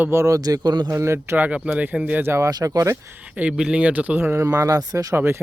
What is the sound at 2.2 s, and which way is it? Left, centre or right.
Speech, right.